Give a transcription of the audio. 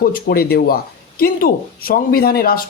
করে দেওয়া। কিন্তু সংবিধানে রাষ্ট্র।